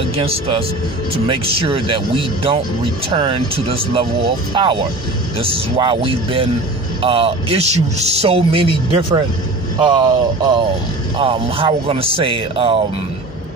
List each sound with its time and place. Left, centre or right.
0.1 s a man's voice: right